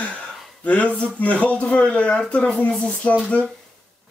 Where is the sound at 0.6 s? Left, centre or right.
Left.